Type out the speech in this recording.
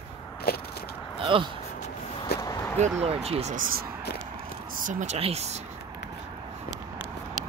Oh, good Lord Jesus. So much ice.